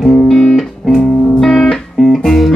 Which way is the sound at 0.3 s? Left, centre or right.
Centre.